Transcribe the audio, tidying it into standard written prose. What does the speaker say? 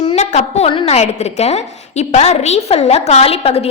சின்ன கப்பு ஒன்று நான் எடுத்திருக்கேன். இப்போ ரீஃபில்ல காலி பகுதி.